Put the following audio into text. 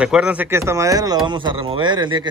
Recuérdense que esta madera la vamos a remover el día que